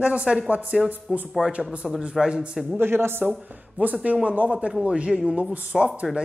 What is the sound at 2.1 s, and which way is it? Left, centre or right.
Speech, right.